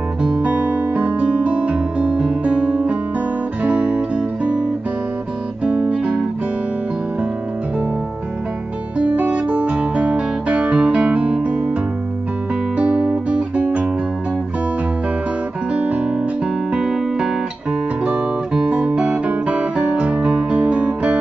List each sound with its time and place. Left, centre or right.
0.2 s music: centre
5.7 s guitar: right
8.9 s guitar: right
12.7 s guitar: right
15.7 s guitar: right
16.7 s music: centre
18.0 s guitar: centre